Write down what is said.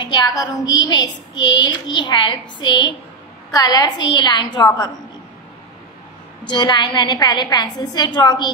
मैं क्या करूँगी, मैं स्केल की हेल्प से कलर से ये लाइन ड्रॉ करूँगी। जो लाइन मैंने पहले पेंसिल से ड्रॉ की।